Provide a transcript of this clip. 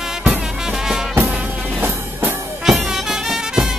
(no speech)